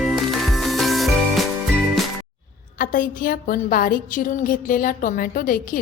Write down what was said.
आता इथे आपण बारीक चिरून घेतलेला टोमॅटो देखील.